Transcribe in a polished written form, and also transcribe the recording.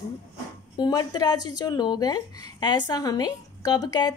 उम्रदराज जो लोग हैं ऐसा हमें कब कहते?